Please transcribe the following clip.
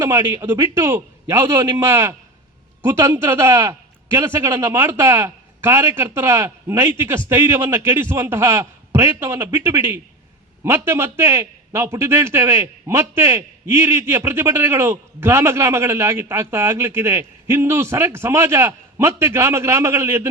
ಮಾಡಿ. ಅದು ಬಿಟ್ಟು ಯಾವುದೋ ನಿಮ್ಮ ಕುತಂತ್ರದ ಕೆಲಸಗಳನ್ನು ಮಾಡ್ತಾ ಕಾರ್ಯಕರ್ತರ ನೈತಿಕ ಸ್ಥೈರ್ಯವನ್ನು ಕೆಡಿಸುವಂತಹ ಪ್ರಯತ್ನವನ್ನು ಬಿಟ್ಟು ಬಿಡಿ. ಮತ್ತೆ ಮತ್ತೆ ನಾವು ಪುಟಿದೇಳ್ತೇವೆ, ಮತ್ತೆ ಈ ರೀತಿಯ ಪ್ರತಿಭಟನೆಗಳು ಗ್ರಾಮ ಗ್ರಾಮಗಳಲ್ಲಿ ಆಗ್ಲಿಕ್ಕಿದೆ. ಹಿಂದೂ ಸಮಾಜ ಮತ್ತೆ ಗ್ರಾಮ ಗ್ರಾಮಗಳಲ್ಲಿ ಎದ್ದು.